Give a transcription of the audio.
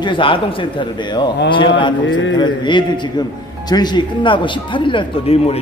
그래서 아동센터를 해요. 지역 아동센터. 그래서 얘들 지금 전시 끝나고 18일 날 또 내일 모레.